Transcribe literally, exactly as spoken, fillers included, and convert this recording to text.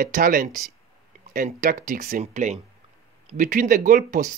Talent and tactics in playing. Between the goalposts.